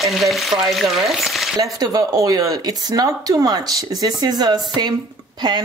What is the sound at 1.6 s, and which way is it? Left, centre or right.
Speech, right.